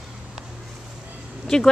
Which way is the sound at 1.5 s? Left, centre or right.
Centre.